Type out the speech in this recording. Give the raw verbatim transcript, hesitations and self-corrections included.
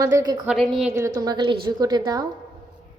তোমাদেরকে ঘরে নিয়ে গেলে তোমরা খালি হিসু করে দাও।